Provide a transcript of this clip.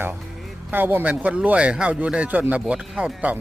เฮาบ่แม่นคนรวยเฮาอยู่ในชนบทเฮาต้อง